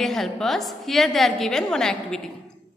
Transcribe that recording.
Helpers. Here they are given one activity.